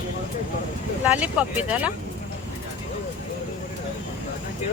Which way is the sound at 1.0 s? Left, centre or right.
Centre.